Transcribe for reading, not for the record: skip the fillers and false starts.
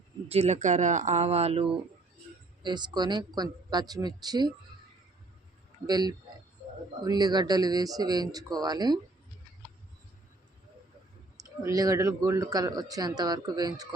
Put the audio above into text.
జీలకర్ర, ఆవాలు వేసుకొని కొంచెం పచ్చిమిర్చి, ఉల్లిగడ్డలు వేసి వేయించుకోవాలి. ఉల్లిగడ్డలు గోల్డ్ కలర్ వచ్చేంత వరకు వేయించుకోవాలి.